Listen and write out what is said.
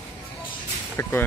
Такое.